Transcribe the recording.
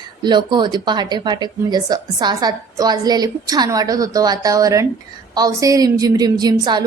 लोक होती पहाटे पहाटे, म्हणजे असं 6-7 वाजलेले. खूप छान वाटत होतं वातावरण. पाऊसही रिमझिम रिमझिम चालू.